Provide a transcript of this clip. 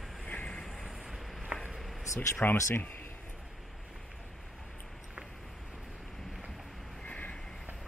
This looks promising.